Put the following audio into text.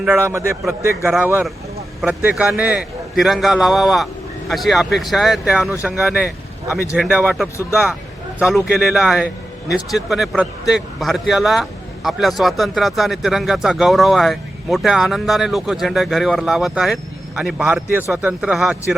मंडळामध्ये प्रत्येक घरावर प्रत्येकाने तिरंगा लावावा अशी अपेक्षा आहे. त्या अनुषंगाने आम्ही झेंड्या वाटपसुद्धा चालू केलेलं आहे. निश्चितपणे प्रत्येक भारतीयाला आपल्या स्वातंत्र्याचा आणि तिरंगाचा गौरव आहे. मोठ्या आनंदाने लोक झेंडा घरावर लावत आहेत आणि भारतीय स्वातंत्र्य हा चिर.